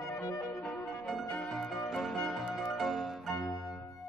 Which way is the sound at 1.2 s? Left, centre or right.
Centre.